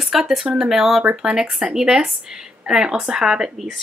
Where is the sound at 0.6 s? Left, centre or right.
Centre.